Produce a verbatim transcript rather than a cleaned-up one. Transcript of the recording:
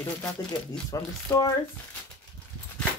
You don't have to get these from the stores.